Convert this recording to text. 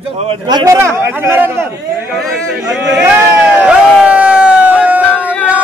Ajmera.